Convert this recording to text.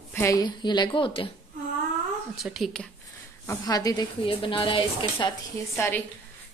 है ये लेगो होते हैं। हाँ। अच्छा ठीक है। अब हादी देखो ये बना रहा है, इसके साथ ये सारे।